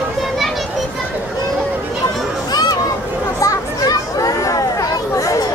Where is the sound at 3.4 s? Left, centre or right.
Left.